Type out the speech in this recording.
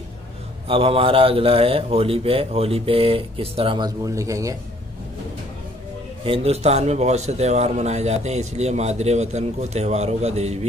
अब हमारा अगला है होली पे। होली पे किस तरह मज़मून लिखेंगे। हिंदुस्तान में बहुत से त्यौहार मनाए जाते हैं, इसलिए मादरे वतन को त्योहारों का देश भी।